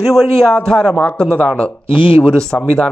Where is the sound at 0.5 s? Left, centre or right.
Centre.